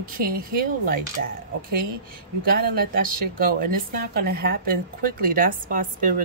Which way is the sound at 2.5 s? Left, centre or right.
Right.